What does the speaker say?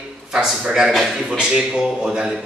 farsi fregare dal tifo cieco o dalle